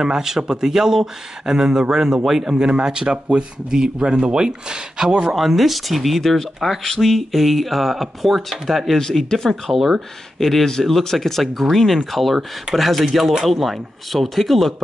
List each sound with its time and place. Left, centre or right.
0.0 s speech: centre
5.3 s speech: centre
9.8 s speech: centre